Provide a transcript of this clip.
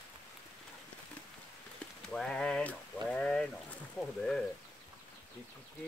Bueno, bueno, joder.